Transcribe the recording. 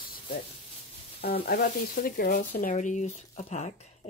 But I bought these for the girls, and I already used a pack.